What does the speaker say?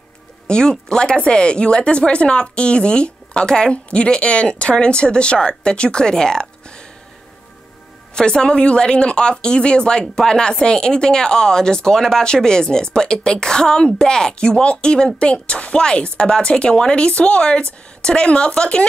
You, like I said, you let this person off easy, okay? You didn't turn into the shark that you could have. For some of you, letting them off easy is like by not saying anything at all and just going about your business. But if they come back, you won't even think twice about taking one of these swords to their motherfucking